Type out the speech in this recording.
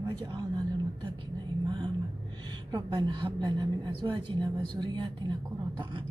Waj'alna lil muttaqina imama. Rabbana hab lana min azwajina wa dzurriyyatina qurrata.